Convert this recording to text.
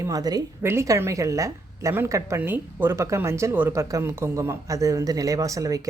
மாதிரி வெள்ளிக்கிழமைகளில் lemon cut பண்ணி ஒரு பக்கம் மஞ்சள், ஒரு பக்கம் குங்குமம், அது வந்து நிலைவாசலில் வைக்க.